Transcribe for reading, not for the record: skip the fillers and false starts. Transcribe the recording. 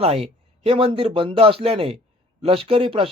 नाही. हे मंदिर बंद असल्याने लष्करी.